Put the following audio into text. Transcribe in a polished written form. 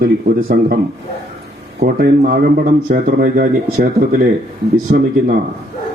ഒരു സംഘം കോട്ടയം നാഗമ്പടം ക്ഷേത്രത്തിലെ വിശ്രമിക്കുന്ന.